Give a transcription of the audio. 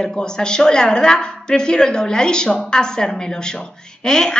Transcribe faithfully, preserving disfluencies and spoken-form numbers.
Cosa. Yo la verdad prefiero el dobladillo hacérmelo yo, ¿eh?